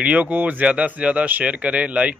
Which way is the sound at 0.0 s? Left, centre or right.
Right.